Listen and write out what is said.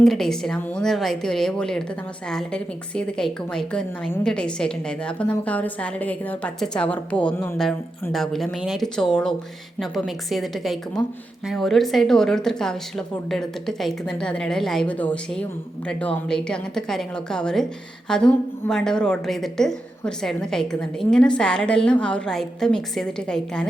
ടേസ്റ്റാണ്. ആ മൂന്ന് റൈത്ത ഒരേപോലെ എടുത്ത് നമ്മൾ സാലഡിൽ മിക്സ് ചെയ്ത് കഴിക്കുമ്പോഴായിരിക്കും ഭയങ്കര ടേസ്റ്റ് ആയിട്ടുണ്ടായത്. അപ്പോൾ നമുക്ക് ആ ഒരു സാലഡ് കഴിക്കുന്ന ഒരു പച്ച ചവർപ്പോ ഒന്നും ഉണ്ടാവില്ല. മെയിനായിട്ട് ചോളവും ഇതിനൊപ്പം മിക്സ് ചെയ്തിട്ട് കഴിക്കുമ്പോൾ അങ്ങനെ ഓരോരോ സൈഡ് ഓരോരുത്തർക്ക് ആവശ്യമുള്ള ഫുഡ് എടുത്തിട്ട് കഴിക്കുന്നുണ്ട്. അതിനിടെ ലൈവ് ദോശയും ബ്രെഡ് ഓംലേറ്റ് അങ്ങനത്തെ കാര്യങ്ങളൊക്കെ അവർ അതും വേണ്ടവർ ഓർഡർ ചെയ്തിട്ട് ഒരു സൈഡിൽ നിന്ന് കഴിക്കുന്നുണ്ട്. ഇങ്ങനെ സാലഡെല്ലാം ആ ഒരു റൈത്ത മിക്സ് ചെയ്തിട്ട് കഴിക്കാൻ.